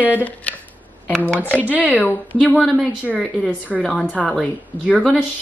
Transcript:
And once you do, you want to make sure it is screwed on tightly. You're going to